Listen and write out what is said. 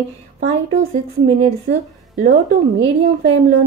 5 to 6 minutes low to medium ఫ్లేమ్లో.